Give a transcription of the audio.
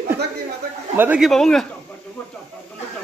ꯃꯊꯛꯀꯤ, ꯃꯊꯛꯀꯤ ꯄꯥꯕꯨꯡꯒ꯫